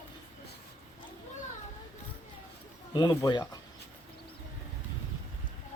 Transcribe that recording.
3 போயா.